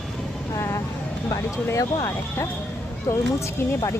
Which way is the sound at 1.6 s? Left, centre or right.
Left.